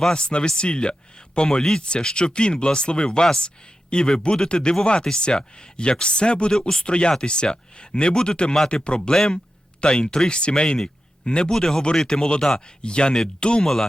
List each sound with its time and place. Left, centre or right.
0.1 s speech: left
11.5 s speech: centre
13.6 s speech: centre